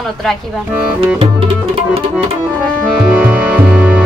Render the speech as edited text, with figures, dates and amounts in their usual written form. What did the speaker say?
Monot rakíban.